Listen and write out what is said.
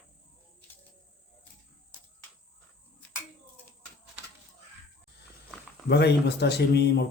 बघा, ही मस्त अशी मी.